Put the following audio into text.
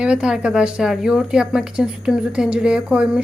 Evet arkadaşlar, yoğurt yapmak için sütümüzü tencereye koymuş.